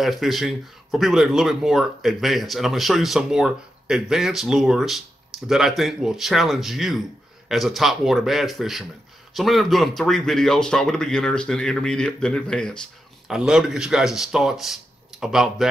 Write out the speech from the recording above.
Fishing for people that are a little bit more advanced. And I'm going to show you some more advanced lures that I think will challenge you as a topwater bass fisherman. So I'm going to end up doing three videos, start with the beginners, then intermediate, then advanced. I'd love to get you guys' thoughts about that.